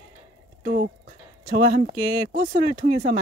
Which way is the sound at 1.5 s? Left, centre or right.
Right.